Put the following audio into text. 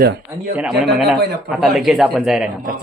त्यामुळे मग ना आता लगेच आपण जाय राहणार. तर.